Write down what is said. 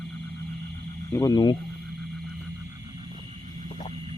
นึกว่าหนู